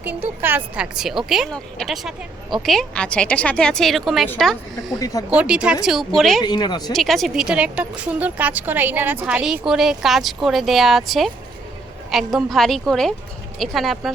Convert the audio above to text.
কিন্তু কাজ থাকছে। ওকে, এটার সাথে, ওকে, আচ্ছা, এটার সাথে আছে এরকম একটা কোটি থাকবে, কোটি থাকছে উপরে, ইনার আছে। ঠিক আছে, ভিতরে একটা সুন্দর কাজ করা ইনার আছে, ভারী করে কাজ করে দেয়া আছে, একদম ভারী করে। এখানে আপনার।